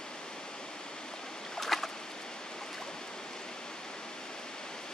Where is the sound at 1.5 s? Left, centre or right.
Centre.